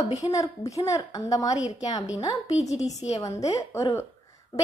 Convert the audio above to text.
Beginner அந்த மாதிரி இருக்கேன் அப்படின்னா PGDCA வந்து ஒரு.